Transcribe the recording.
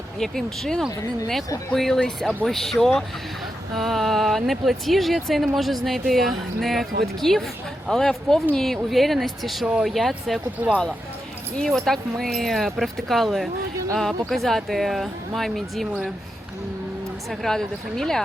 Яким чином вони не купились або що. Не платіж я цей не можу знайти, не квитків, але в повній увереності, що я це купувала. І отак ми провтикали показати мамі Діми Саграду де Фамілія.